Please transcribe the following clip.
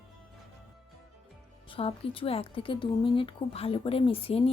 সব কিছু 1 থেকে 2 মিনিট খুব ভালো করে মিশিয়ে নিয়ে।